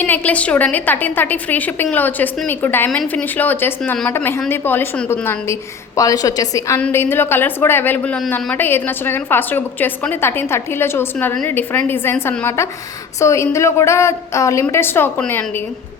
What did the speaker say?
ఈ నెక్లెస్ చూడండి, 1330 ఫ్రీ షిప్పింగ్లో వచ్చేస్తుంది మీకు. డైమండ్ ఫినిష్లో వచ్చేస్తుంది అనమాట. మెహందీ పాలిష్ ఉంటుందండి, పాలిష్ వచ్చేసి. అండ్ ఇందులో కలర్స్ కూడా అవైలబుల్ ఉందన్నమాట. ఏది నచ్చినా కానీ ఫాస్ట్గా బుక్ చేసుకోండి. 1330లో చూస్తున్నారండి, డిఫరెంట్ డిజైన్స్ అనమాట. సో ఇందులో కూడా లిమిటెడ్ స్టాక్ ఉన్నాయండి.